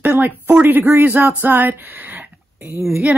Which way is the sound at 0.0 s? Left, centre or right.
Right.